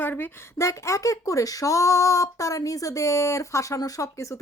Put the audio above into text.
পারবি। দেখ এক এক করে সব তারা নিজেদের ফাঁসানো সব কিছুতে।